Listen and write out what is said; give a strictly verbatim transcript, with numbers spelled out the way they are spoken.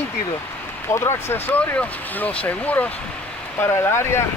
Nítido. Otro accesorio, los seguros para el área.